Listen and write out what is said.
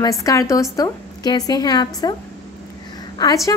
नमस्कार दोस्तों, कैसे हैं आप सब। आज हम